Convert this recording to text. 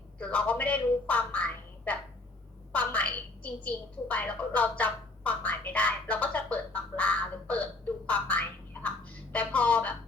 เราก็ไม่ได้รู้ความหมายแบบ ความหมายจริงๆทั่วไปแล้วก็เราจำความหมายไม่ได้ เราก็จะเปิดตำราหรือเปิดดูความหมายอย่างเงี้ยค่ะ แต่พอแบบ